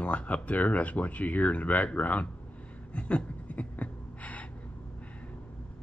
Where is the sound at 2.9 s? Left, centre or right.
Left.